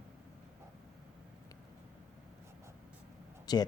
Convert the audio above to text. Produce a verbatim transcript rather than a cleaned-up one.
เจ็ด